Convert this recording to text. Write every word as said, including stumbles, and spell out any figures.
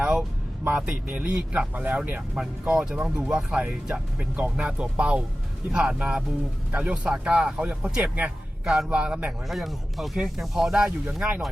วมาติเนลี่กลับมาแล้วเนี่ย มันก็จะต้องดูว่าใครจะเป็นกองหน้าตัวเป้า ที่ผ่านมาบูกาโยซาก้าเขายังเขาเจ็บไง การวางตำแหน่งมันก็ยังโอเค ยังพอได้อยู่ยังง่ายหน่อย